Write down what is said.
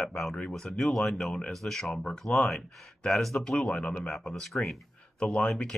Boundary with a new line known as the Schomburgk Line. That is the blue line on the map on the screen. The line became